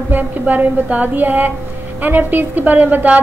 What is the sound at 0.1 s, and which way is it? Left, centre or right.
A woman's voice, right.